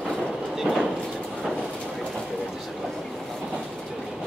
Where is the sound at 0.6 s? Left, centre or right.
Centre.